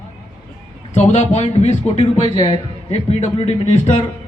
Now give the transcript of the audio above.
14.20 कोटी रुपये जे आहेत हे PWD minister.